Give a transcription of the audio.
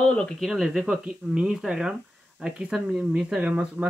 Todo lo que quieran, les dejo aquí mi Instagram. Aquí está mi Instagram más.